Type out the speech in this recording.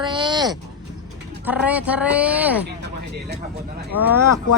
เล ทะเล ทะเล เออ ครัว